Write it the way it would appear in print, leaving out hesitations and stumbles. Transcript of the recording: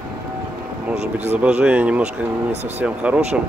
Может быть, изображение немножко не совсем хорошим.